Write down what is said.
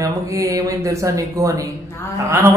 అమ్మకి ఏమైంది తెలుసా నీకు అని. తాను.